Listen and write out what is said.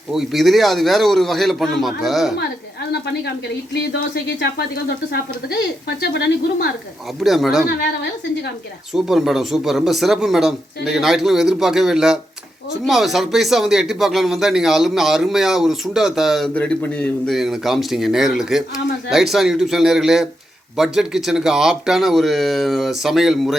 ஓ, இப்போ இதுலேயே அது வேற ஒரு வகையில் பண்ணுமா இப்போ? குருமா இருக்கு, அதை நான் பண்ணி காமிக்கிறேன். இட்லி, தோசைக்கு, சப்பாத்திக்கெல்லாம் தொட்டு சாப்பிட்றதுக்கு பச்சை பட்டாணி குருமா இருக்கு. அப்படியா மேடம்? அதை நான் வேற வகையில செஞ்சு காமிக்கிறேன். Super madam, super. ரொம்ப சிறப்பு மேடம். இன்றைக்கி ஞாயிற்றுக்கிழமை எதிர்பார்க்கவே இல்லை. சும்மா சர்ப்ரைஸாக வந்து எட்டி பார்க்கலான்னு வந்தால் நீங்கள் அருமையாக ஒரு சுண்டலை வந்து ரெடி பண்ணி வந்து எங்களுக்கு காமிச்சிட்டீங்க நேயர்களுக்கு. ஆமாம் sir. Lights on YouTube channel நேயர்களே, பட்ஜெட் கிச்சனுக்கு ஆப்டான ஒரு சமையல் முறை.